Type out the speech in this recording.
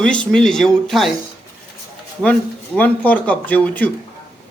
20 મિલી જેવું થાય, 1 4 કપ જેવું થયું.